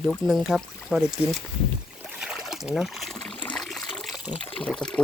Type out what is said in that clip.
ยุบหนึ่งครับ พอได้กิน เนาะ ได้กะปู